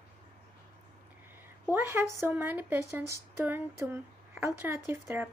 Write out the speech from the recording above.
Why have so many patients turned to alternative therapy?